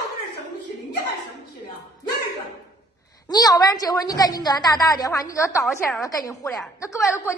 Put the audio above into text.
我这生不气的，你还生气了？远点去。你要不然这会儿你赶紧给俺大打个电话，你给他道个歉，让他赶紧回来。那搁外头过。